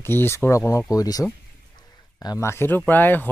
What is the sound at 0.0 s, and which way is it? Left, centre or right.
Speech, left.